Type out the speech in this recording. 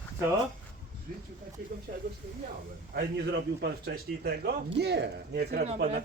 Co? W życiu takiego czegoś nie miałem. Ale nie zrobił pan wcześniej tego? Nie. Nie kradł pan na